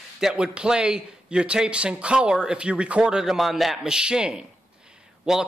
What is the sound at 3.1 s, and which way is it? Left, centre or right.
Speech, centre.